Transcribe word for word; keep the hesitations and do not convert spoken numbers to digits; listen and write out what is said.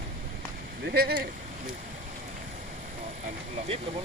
นี่นี่ อันลอง